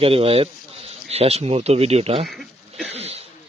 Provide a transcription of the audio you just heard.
শিকারী ভাইয়ের শেষ মুহূর্ত ভিডিওটা।